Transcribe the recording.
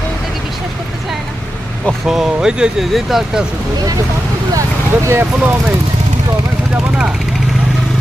ওদেরকে বিশ্বাস করতে চায় না। ওহো, এই যে এই যে এই তো একটা আছে তো, এটা তো অ্যাপোলো ওমেন্স। তুমি কি ওমেন্সে যাবো না?